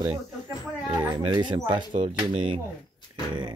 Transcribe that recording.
Me dicen, Pastor Jimmy,